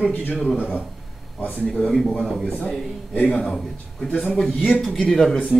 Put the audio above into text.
기준으로다가 왔으니까 여기 뭐가 나오겠어? A가 나오겠죠. 그때 선분 EF 길이라 그랬으니까.